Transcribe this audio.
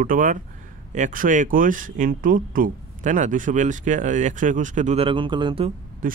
Root over 121 into 2, তাই না? 242কে 121কে 2 দ্বারা গুণ করলে কিন্তু।